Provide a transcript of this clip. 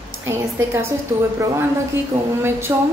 En este caso estuve probando aquí con un mechón.